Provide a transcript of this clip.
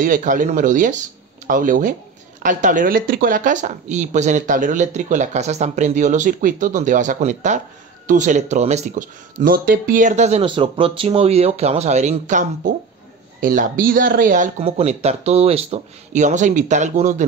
De cable número 10 AWG al tablero eléctrico de la casa. Y pues en el tablero eléctrico de la casa están prendidos los circuitos donde vas a conectar tus electrodomésticos. No te pierdas de nuestro próximo video que vamos a ver en campo, en la vida real, cómo conectar todo esto. Y vamos a invitar a algunos de